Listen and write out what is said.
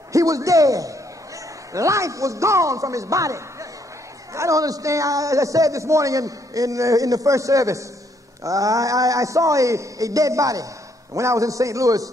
He was dead. Life was gone from his body. I don't understand. As I said this morning in the first service, I saw a dead body when I was in St. Louis.